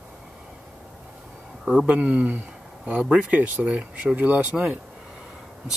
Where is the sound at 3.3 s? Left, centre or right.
Right.